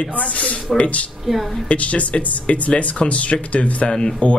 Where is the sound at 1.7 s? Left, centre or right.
Left.